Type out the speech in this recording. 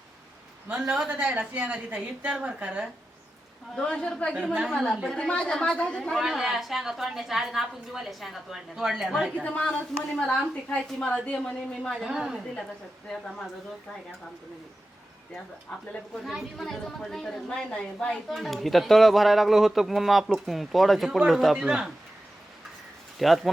म्हणलं होतं त्याला शेंगा तिथं इत्तर भर कर. 200 रुपये घे म्हणे मला, पण ते माझ्या माझ्या ह्याच्यात नाही ना. वाल्या शेंगा तोडण्याच्या आधी आपण बी वाल्या शेंगा तोडल्या. तोडल्या नाही. ओळखीचा माणूस म्हणे मला आमटी खायची, मला दे म्हणे. मी माझ्या घरात दिल्या तशाच. ते आता माझा दोस्त आहे का असं आमचं, म्हणजे ते असं आपल्याला बी कोणत्या गोष्टीची गरज पडली तर नाही नाही बाई ती. इथं तळं भरायला लागलं होतं म्हणून आपलं तोडायचं पडलं होतं आपलं. त्यात.